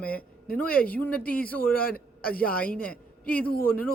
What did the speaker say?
မယ်နင်တို့ရဲ့ unity ဆိုတဲ့အရာကြီးနဲ့ပြည်သူကိုနင်တို့။